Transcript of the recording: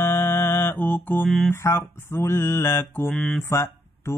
Nisa'ukum harthul lakum fa'tu.